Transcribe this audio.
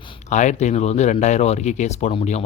1500 வந்து 2000 வரைக்கும் கேஸ் போட முடியும்.